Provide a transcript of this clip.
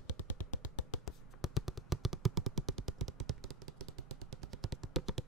(no speech)